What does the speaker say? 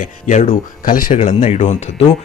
ಎರಡು ಕಲಶಗಳನ್ನು ಇಡುವಂಥದ್ದು.